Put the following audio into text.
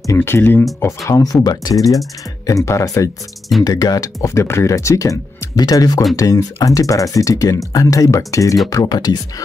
In killing of harmful bacteria and parasites in the gut of the broiler chicken. Bitter leaf contains antiparasitic and antibacterial properties.